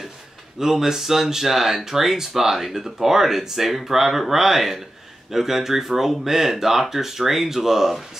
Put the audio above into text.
Little Miss Sunshine, Trainspotting, The Departed, Saving Private Ryan, No Country for Old Men, Doctor Strangelove,